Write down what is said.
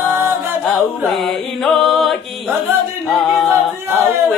Auwe Inoki, auwe.